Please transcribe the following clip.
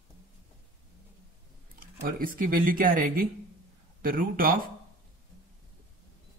और इसकी वैल्यू क्या रहेगी, the root of.